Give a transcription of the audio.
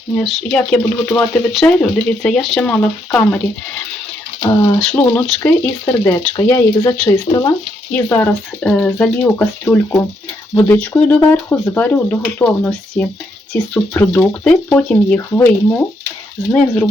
Як я буду готувати вечерю, дивіться, я ще мала в камері шлуночки і сердечка. Я їх зачистила і зараз залью каструльку водичкою доверху, зварю до готовності ці субпродукти, потім їх вийму, з них зроблю.